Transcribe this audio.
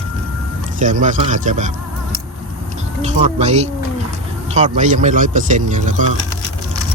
แสดงว่าเขาอาจจะแบบ ทอดไว้ ทอดไว้ยังไม่100%ไงแล้วก็